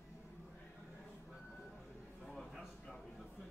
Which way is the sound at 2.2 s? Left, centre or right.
Centre.